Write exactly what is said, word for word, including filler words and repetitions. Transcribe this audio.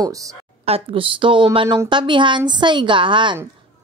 At gusto umanong tabihan sa igahan.